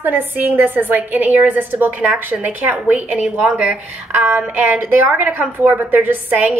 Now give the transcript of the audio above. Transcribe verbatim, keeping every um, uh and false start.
Is seeing this as like an irresistible connection. They can't wait any longer, um, and they are going to come forward, but they're just saying,